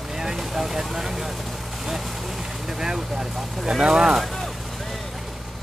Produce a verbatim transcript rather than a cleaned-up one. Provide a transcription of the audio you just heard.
මේ අයින් තව කැඩුනා නම් නෑ. ඉන්න බෑ උට අර බස්ස. එනවා.